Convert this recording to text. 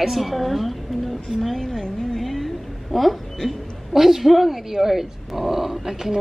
Spicy for her? No, mine like Huh? What's wrong with yours? Oh, I can.